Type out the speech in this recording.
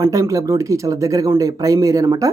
One time club రోడ్కి చాలా దగ్గరగా ఉండే ప్రైమ్ ఏరియా అనమాట.